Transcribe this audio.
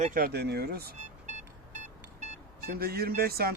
Tekrar deniyoruz. Şimdi 25 santim.